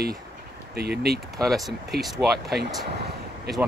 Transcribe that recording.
The unique pearlescent pieced white paint is one